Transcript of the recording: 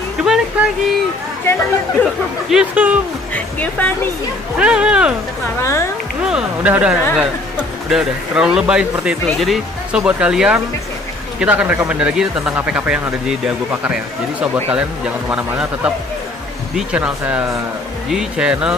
Kembali lagi channel YouTube Gevani. Sekarang Udah, enggak. Udah, terlalu lebay seperti itu. Jadi, so buat kalian, kita akan rekomendasi lagi tentang kafe-kafe yang ada di Dago Pakar ya. Jadi, so buat kalian jangan kemana-mana, tetap di channel saya, di channel.